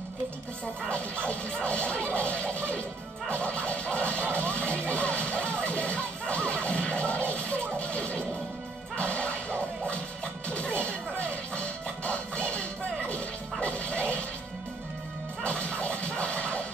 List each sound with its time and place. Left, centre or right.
0.8 s scratching: left
3.3 s music: left
8.9 s whip: left
10.5 s music: left
15.4 s music: left